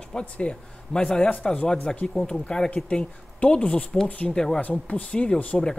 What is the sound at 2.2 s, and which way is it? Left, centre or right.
Speech, left.